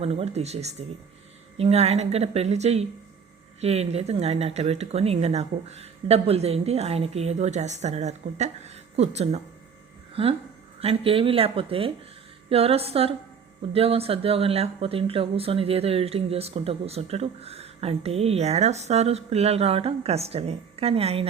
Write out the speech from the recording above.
కూడా తీసేస్తేవి. ఇంకా ఆయనకు కూడా పెళ్లి చెయ్యి, ఏం లేదు. ఇంకా ఆయన అట్లా పెట్టుకొని ఇంకా నాకు డబ్బులు తేయండి, ఆయనకి ఏదో చేస్తాడు అనుకుంటా కూర్చున్నాం. ఆయనకి ఏమీ లేకపోతే ఎవరు వస్తారు? ఉద్యోగం సద్యోగం లేకపోతే ఇంట్లో కూర్చొని ఏదో ఎడిటింగ్ చేసుకుంటూ కూర్చుంటాడు. అంటే ఏడొస్తారు? పిల్లలు రావడం కష్టమే. కానీ ఆయన.